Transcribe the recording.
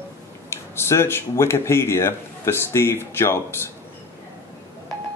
Search Wikipedia for Steve Jobs.